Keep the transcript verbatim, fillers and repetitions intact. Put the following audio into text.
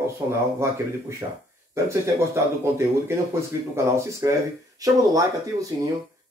Profissional vaqueiro de puxar. Espero que vocês tenham gostado do conteúdo. Quem não for inscrito no canal, se inscreve, chama no like, ativa o sininho.